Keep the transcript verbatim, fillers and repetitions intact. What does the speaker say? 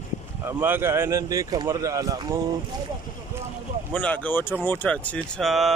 Amma ga yanan dai kamar da alamun muna ga wata mota ce ta.